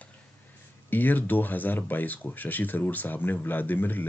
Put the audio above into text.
year 2022 को शशि थरूर साहब ने व्लादिमीर